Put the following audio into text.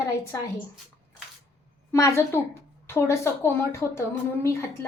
करायचं आहे. माझं तूप थोडंसं कोमट होतं म्हणून मी घातलं.